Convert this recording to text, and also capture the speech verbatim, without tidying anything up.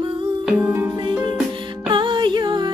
Movie. Oh, you're.